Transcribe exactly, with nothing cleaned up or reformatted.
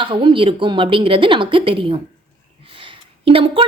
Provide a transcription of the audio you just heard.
இருக்கும் அப்படிங்கிறது நமக்கு தெரியும். இந்த முக்கோண.